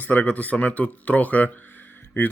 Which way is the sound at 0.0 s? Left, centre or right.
Left.